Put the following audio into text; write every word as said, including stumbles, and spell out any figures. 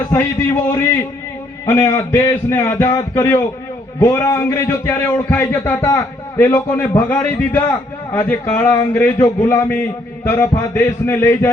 શહીદી વહોરી અને આ દેશને આઝાદ કર્યો. ગોરા અંગ્રેજો ત્યારે ઓળખાઈ જતા હતા, એ લોકોને ભગાડી દીધા. આજે કાળા અંગ્રેજો ગુલામી તરફ આ દેશને લઈ જાય.